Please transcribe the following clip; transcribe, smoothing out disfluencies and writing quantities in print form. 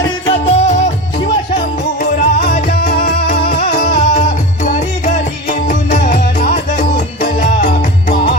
गरजतो शिवशंभू राजा, दरी दरीतून नाद गुंजला.